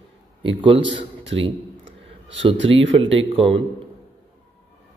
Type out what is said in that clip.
equals 3. So 3 if I'll take common,